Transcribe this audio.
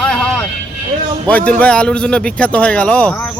বয়তুল ভাই আলুর জন্য বিখ্যাত হয়ে গেল।